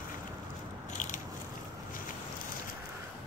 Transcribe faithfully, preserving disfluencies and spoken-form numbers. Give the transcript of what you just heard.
(no speech)